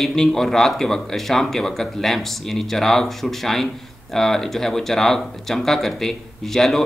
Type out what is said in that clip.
Evening और रात के वक्त, शाम के वक्त, लैंप्स यानी चराग, should shine जो है वो चराग चमका करते, येलो।